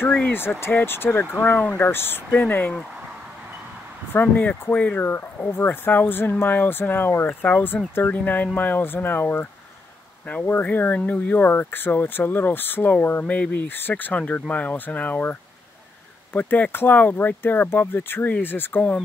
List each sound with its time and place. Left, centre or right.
0.0 s speech: left
4.1 s speech: left
5.5 s speech: left
10.3 s speech: left
16.3 s speech: left